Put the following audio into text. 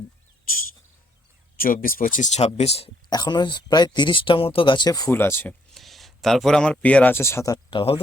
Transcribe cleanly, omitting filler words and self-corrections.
24, 25, 26, এখনও প্রায় 30টা মতো গাছে ফুল আছে। তারপর আমার পেয়ারা আছে 7-8টা। ভাবতে।